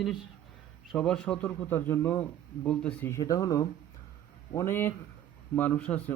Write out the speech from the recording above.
জিনিস সবার সতর্কতার জন্য বলতেছি, সেটা হলো অনেক মানুষ আছে।